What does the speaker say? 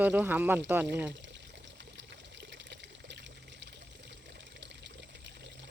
ดูหำอ่อนตอนนี่นั่น